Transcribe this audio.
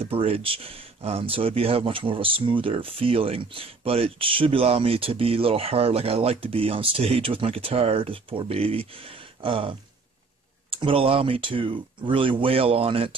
the bridge. So it'd have much more of a smoother feeling, but it should allow me to be a little hard like I like to be on stage with my guitar, this poor baby. But allow me to really wail on it.